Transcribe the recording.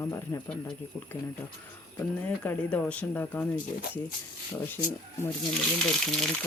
പറഞ്ഞപ്പോൾ ഉണ്ടാക്കി കൊടുക്കാൻ കേട്ടോ. അപ്പം ഇന്ന് കടി ദോശ ഉണ്ടാക്കാമെന്ന് വിചാരിച്ച് ദോശയും മുരിങ്ങന്റെയും പരിപ്പും കൂടി.